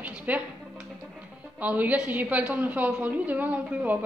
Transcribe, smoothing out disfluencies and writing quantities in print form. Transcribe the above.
J'espère. En tout cas, si j'ai pas le temps de le faire aujourd'hui, demain non plus, on va pas.